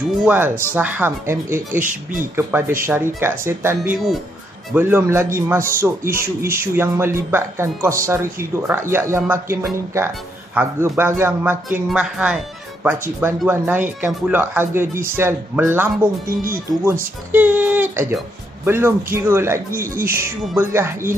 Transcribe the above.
Jual saham MAHB kepada syarikat setan biru. Belum lagi masuk isu-isu yang melibatkan kos sara hidup rakyat yang makin meningkat. Harga barang makin mahal. Pakcik Banduan naikkan pula harga diesel melambung tinggi, turun sikit aja. Belum kira lagi isu beras.